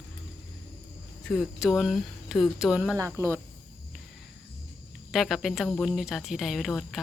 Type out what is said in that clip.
ถืกโจรมาลักรถ แต่ก็เป็นจั่งบุญอยู่จ้ะที่ได้รถกลับ